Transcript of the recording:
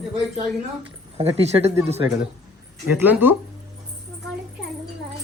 अगं, टी शर्टच दे दुसऱ्याकडं. घेतलं ना तू?